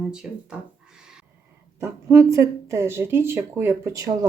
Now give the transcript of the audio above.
Чи отак. Так, ну це теж річ, яку я почала.